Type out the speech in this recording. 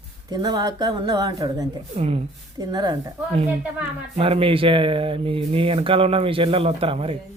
తిన్నవా అక్క, ఉన్నవా అంటాడు అంతే. తిన్నారా అంట. మరి నీ వెనకాల ఉన్న మీ చెల్లెళ్ళు వస్తారా మరి?